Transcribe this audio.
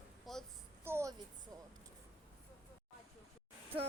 От 100%.